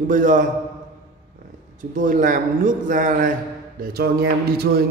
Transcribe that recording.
Nhưng bây giờ chúng tôi làm nước ra này để cho anh em đi chơi.